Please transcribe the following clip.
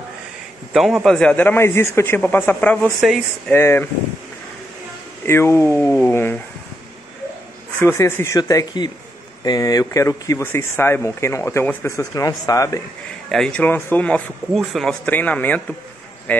Então, rapaziada, era mais isso que eu tinha pra passar pra vocês. Se você assistiu até aqui, eu quero que vocês saibam, tem algumas pessoas que não sabem, a gente lançou o nosso curso, o nosso treinamento.